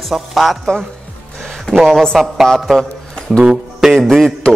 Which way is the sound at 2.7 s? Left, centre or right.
Centre.